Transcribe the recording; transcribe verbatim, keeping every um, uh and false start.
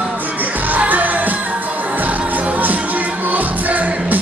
그게 안 돼. 너를 아껴주지 못해.